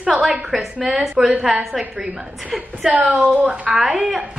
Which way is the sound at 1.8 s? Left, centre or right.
Right.